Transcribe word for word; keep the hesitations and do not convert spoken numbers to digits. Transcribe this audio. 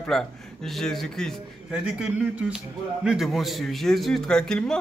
Là, Jésus-Christ. C'est-à-dire que nous tous, nous devons suivre Jésus tranquillement.